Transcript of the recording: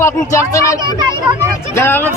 Janasena.